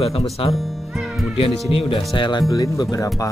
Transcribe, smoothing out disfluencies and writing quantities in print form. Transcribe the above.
Batang besar. Kemudian di sini udah saya labelin beberapa.